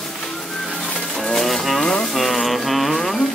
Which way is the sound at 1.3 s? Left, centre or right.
Centre.